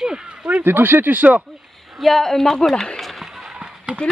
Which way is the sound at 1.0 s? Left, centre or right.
Right.